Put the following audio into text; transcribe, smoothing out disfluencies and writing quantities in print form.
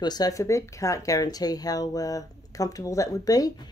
To a sofa bed. Can't guarantee how comfortable that would be.